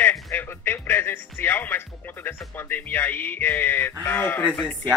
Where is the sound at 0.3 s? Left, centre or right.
Left.